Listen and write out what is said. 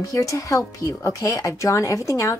I'm here to help you, okay? I've drawn everything out.